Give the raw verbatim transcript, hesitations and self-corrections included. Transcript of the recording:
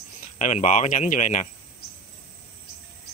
Để mình bỏ cái nhánh vô đây nè.